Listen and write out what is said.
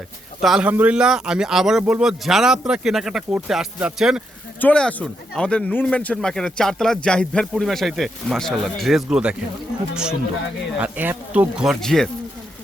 তো আলহামদুলিল্লাহ, আমি আবারও বলবো, যারা আপনারা কেনাকাটা করতে আসতে যাচ্ছেন চলে আসুন আমাদের নূর ম্যানশন মার্কেটের চারতলা জাহিদ ভাইয়ের পূর্ণিমা শাড়িতে। মাশাআল্লাহ, ড্রেসগুলো দেখেন খুব সুন্দর আর এত গর্জিয়াস।